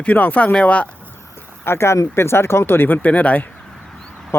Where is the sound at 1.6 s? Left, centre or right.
Left.